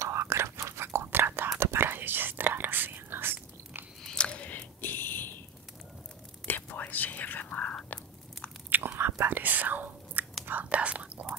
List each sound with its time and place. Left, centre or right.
0.0 s whispering: right
1.2 s whispering: right
4.0 s biting: centre
4.3 s a sound: left
4.8 s fire alarm: left
6.4 s whispering: left
7.9 s biting: left
8.6 s whispering: right